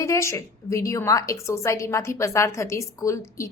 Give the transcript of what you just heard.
દેશે. વિડીયોમાં એક સોસાયટીમાંથી પસાર થતી સ્કૂલ.